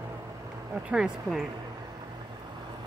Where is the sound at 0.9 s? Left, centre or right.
Centre.